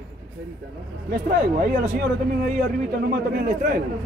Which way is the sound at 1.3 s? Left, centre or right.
Right.